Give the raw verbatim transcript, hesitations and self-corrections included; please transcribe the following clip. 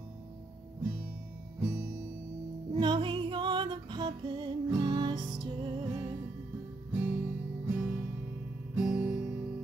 Knowing you're the puppet master.